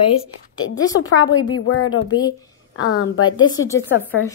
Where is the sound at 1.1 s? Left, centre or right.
Left.